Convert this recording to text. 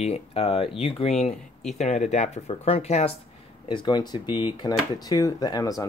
The Ugreen Ethernet adapter for Chromecast is going to be connected to the Amazon